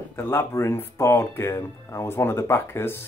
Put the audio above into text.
The Labyrinth board game. I was one of the backers.